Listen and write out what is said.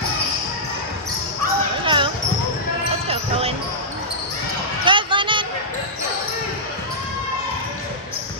There we go. Let's go, Cohen. Good, Lennon.